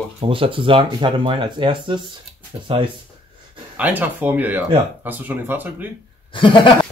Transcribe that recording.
Man muss dazu sagen, ich hatte meinen als erstes. Das heißt... Ein Tag vor mir, ja. Ja. Hast du schon den Fahrzeugbrief?